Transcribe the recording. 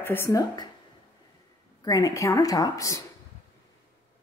Breakfast nook, granite countertops.